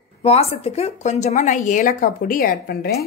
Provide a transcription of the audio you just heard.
வாசத்துக்கு கொஞ்சமாக நான் ஏலக்காய் பொடி ஆட் பண்ணுறேன்.